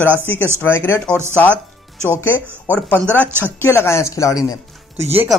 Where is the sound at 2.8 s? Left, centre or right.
Centre.